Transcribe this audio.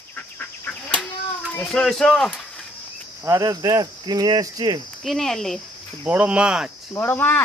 এসো এসো। আরে দেখ কি নিয়ে এসেছি। কি নিয়ে এলি? বড় মাছ। বড় মাছ।